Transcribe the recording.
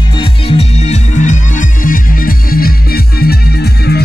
(no speech)